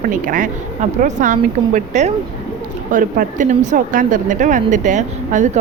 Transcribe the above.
பண்ணிக்கிறேன். அப்புறம் சாமி கும்பிட்டு ஒரு 10 நிமிஷம் உட்காந்துருந்துட்டு வந்துட்டேன். அதுக்கு.